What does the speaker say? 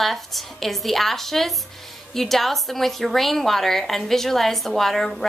Left is the ashes. You douse them with your rainwater and visualize the water.